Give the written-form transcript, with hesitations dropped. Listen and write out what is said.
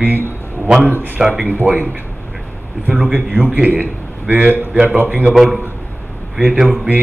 Be one starting point. If you look at UK, they are talking about creative being.